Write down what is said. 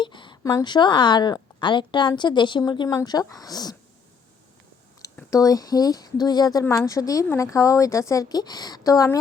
মাংস, আর আরেকটা আনছে দেশি মুরগির মাংস। তো এই দুই জাতের মাংস দিয়ে মানে খাওয়া হইতাছে আর কি। তো আমি।